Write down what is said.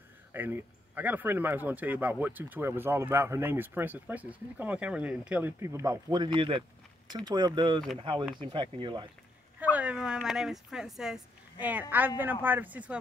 And I got a friend of mine who's going to tell you about what 212 is all about. Her name is Princess. Princess, can you come on camera and tell these people about what it is that 212 does and how it is impacting your life? Hello, everyone. My name is Princess, and I've been a part of 212.